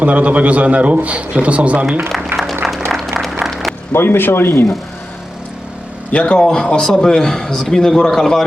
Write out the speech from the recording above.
Narodowego z ONR-u, że tu są z nami. Boimy się o Linin. Jako osoby z gminy Góra Kalwarii.